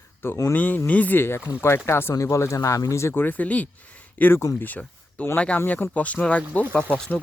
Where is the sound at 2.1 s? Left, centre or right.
Left.